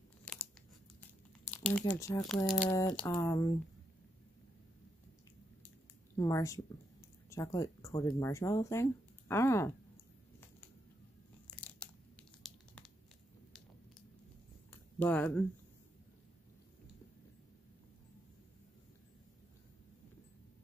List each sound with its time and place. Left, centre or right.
1.5 s crumpling: centre
2.0 s speech: centre
6.1 s speech: centre
11.5 s crunch: centre
14.7 s a sound: centre